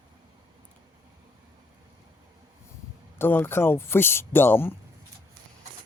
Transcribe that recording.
ตลอดข่าวฟิชดอม